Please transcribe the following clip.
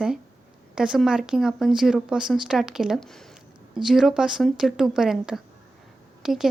आहे. त्याचं मार्किंग आपण 0पासून स्टार्ट केलं, 0पासून ते 2पर्यंत, ठीक आहे.